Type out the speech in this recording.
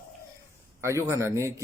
อายุขนาดนี้